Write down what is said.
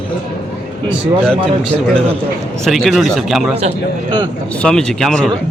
ಜಾತಿ ಮುಗಿಸಿ ಒಳ್ಳೇದಲ್ಲ. ಸರ್, ಈ ಕಡೆ ನೋಡಿ sir, camera. Swamiji, camera ನೋಡಿ.